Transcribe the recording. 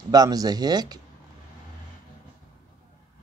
بعمل زي هيك.